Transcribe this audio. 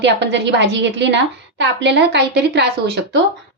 आपण जर ही भाजी घेतली ना तर आपल्याला काहीतरी त्रास होऊ शकतो.